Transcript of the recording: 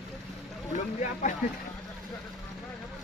Belum dia apa?